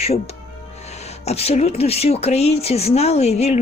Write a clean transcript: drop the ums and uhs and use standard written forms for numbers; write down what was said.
Щоб абсолютно всі українці знали і вільно.